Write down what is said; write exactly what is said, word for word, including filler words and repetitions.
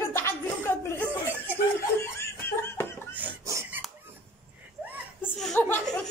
تحدي كانت من غير. بسم الله الرحمن.